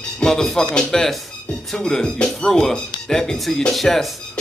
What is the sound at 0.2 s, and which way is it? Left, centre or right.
Speech, centre.